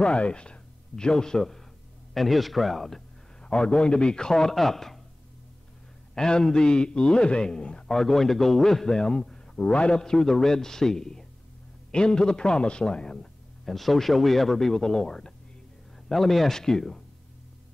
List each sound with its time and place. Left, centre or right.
0.0 s speech: left; by 3.0 s centre
3.4 s a man's voice: centre
6.1 s a man's voice: centre
8.0 s a man's voice: centre